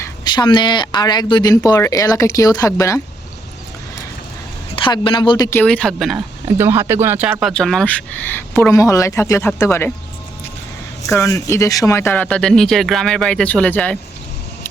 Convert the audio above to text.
সামনে আর 1-2 দিন পর এলাকায় কেউ থাকবে না, থাকবে না বলতে কেউই থাকবে না, একদম হাতে গোনা 4-5 জন মানুষ পুরো মহল্লায় থাকলে থাকতে পারে। কারণ ঈদের সময় তারা তাদের নিজের গ্রামের বাড়িতে চলে যায়।